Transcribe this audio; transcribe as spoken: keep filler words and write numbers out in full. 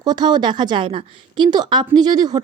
কোথাও দেখা যায় না। কিন্তু আপনি যদি।